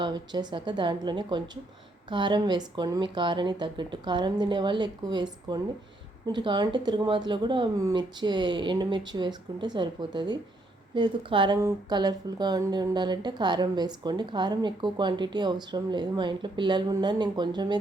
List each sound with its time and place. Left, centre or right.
0.0 s speech: centre